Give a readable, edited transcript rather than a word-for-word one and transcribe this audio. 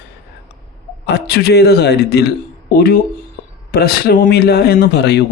അച്ചു ചെയ്ത കാര്യത്തിൽ ഒരു പ്രശ്നവുമില്ല എന്ന് പറയുക.